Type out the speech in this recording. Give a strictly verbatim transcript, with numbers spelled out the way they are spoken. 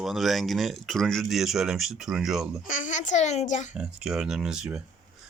Babanın rengini turuncu diye söylemişti. Turuncu oldu. Aha, turuncu. Evet, gördüğünüz gibi.